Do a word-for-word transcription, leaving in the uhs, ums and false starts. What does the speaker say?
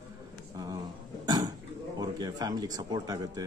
ಆ, ಅವ್ರಿಗೆ ಫ್ಯಾಮಿಲಿಗೆ ಸಪೋರ್ಟ್ ಆಗುತ್ತೆ.